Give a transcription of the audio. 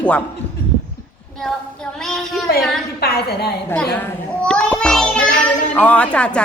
ขวบ เดี๋ยวแม่ให้ พี่เป นะ พี่ปายใส่ได้ ได้ โอ้ยไม่ได้ อ๋อจ้าจ้า